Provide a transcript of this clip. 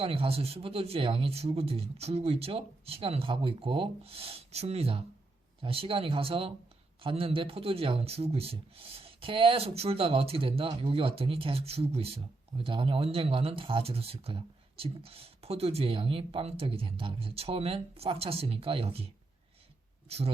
시간이 가서 포도주의 양이 줄고 있죠? 시간은 가고 있고 줍니다. 자, 시간이 가서 갔는데 포도주 양은 줄고 있어요. 계속 줄다가 어떻게 된다? 여기 왔더니 계속 줄고 있어. 거기다가 언젠가는 다 줄었을 거야. 즉 포도주의 양이 빵떡이 된다. 그래서 처음엔 꽉 찼으니까 여기 줄어.